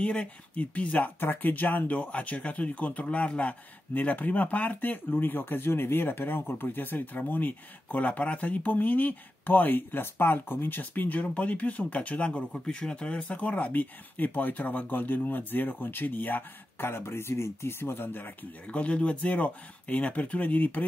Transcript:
Il Pisa, traccheggiando, ha cercato di controllarla nella prima parte, l'unica occasione vera però è un colpo di testa di Tramoni con la parata di Pomini, poi la Spal comincia a spingere un po' di più su un calcio d'angolo, colpisce una traversa con Rabi e poi trova il gol dell'1-0 con Celia, Calabresi lentissimo ad andare a chiudere. Il gol del 2-0 è in apertura di ripresa.